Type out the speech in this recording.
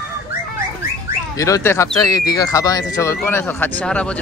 이럴 때 갑자기 네가 가방에서 저걸 꺼내서 같이 할아버지.